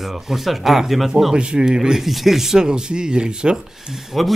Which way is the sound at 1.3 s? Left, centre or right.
Right.